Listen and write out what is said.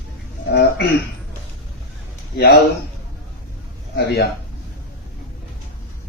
யாதும் அறியான்.